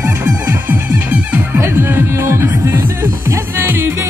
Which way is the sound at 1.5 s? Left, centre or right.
Right.